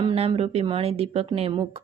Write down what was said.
નામરૂપી મણિદીપકને મૂક.